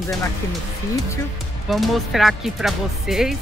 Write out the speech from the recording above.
Andando aqui no sítio, vamos mostrar aqui para vocês.